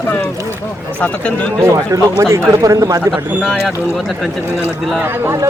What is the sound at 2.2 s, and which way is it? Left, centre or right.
Speech, right.